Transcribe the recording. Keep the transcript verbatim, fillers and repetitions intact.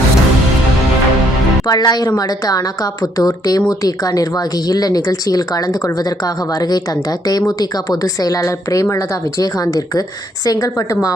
பல்லாயிரம் அடுத்த அனகாபுத்தூர் தேமுதிக நிர்வாகி இல்ல நிகழ்ச்சியில் கலந்து கொள்வதற்காக வருகை தந்த தேமுதிக பொதுச் செயலாளர் பிரேமலதா விஜயகாந்திற்கு செங்கல்பட்டு.